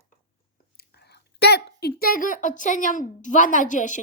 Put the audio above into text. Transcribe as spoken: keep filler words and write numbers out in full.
Te, I tego oceniam dwa na dziesięć.